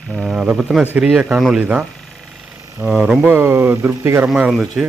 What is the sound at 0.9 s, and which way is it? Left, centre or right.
Speech, centre.